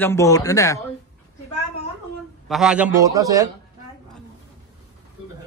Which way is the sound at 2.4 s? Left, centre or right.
Centre.